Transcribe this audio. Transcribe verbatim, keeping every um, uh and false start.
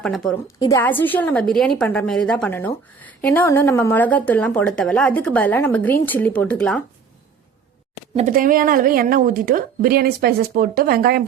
பண்ண போகிறோம். இது ஆஸ் யூஷுவல் நம்ம பிரியாணி பண்ணுற மாதிரி தான் பண்ணணும். என்ன ஒன்று, நம்ம மிளகாத்தூள்லாம் போட தேவையில்ல. அதுக்கு பதிலாக நம்ம க்ரீன் சில்லி போட்டுக்கலாம். நம்ம தேவையான அளவு எண்ணெய் ஊற்றிட்டு பிரியாணி ஸ்பைசஸ் போட்டு வெங்காயம்.